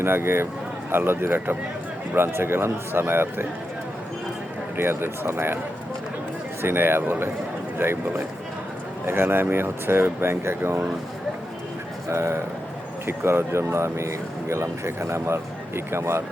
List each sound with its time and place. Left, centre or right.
0.0 s speech: right
4.8 s speech: right
6.6 s speech: right
12.0 s speech: right